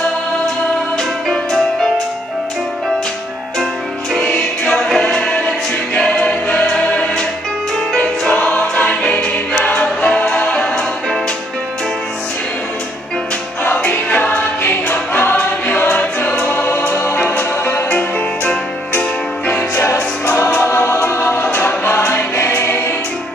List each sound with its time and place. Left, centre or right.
0.9 s music: centre
4.4 s a capella: centre
5.9 s choir: centre
8.7 s choir: centre
9.5 s music: centre
13.7 s music: left
14.6 s choir: left
15.1 s choir: left
17.4 s music: left
20.4 s choir: left
22.0 s music: left